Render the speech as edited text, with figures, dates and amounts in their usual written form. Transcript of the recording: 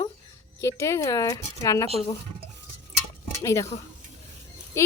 কেটে রান্না করব। এই দেখো। এই।